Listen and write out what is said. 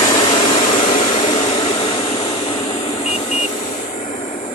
(no speech)